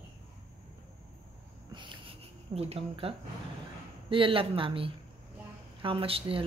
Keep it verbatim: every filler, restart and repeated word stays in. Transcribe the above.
Budang ka? Do you love mommy? Yeah. How much do you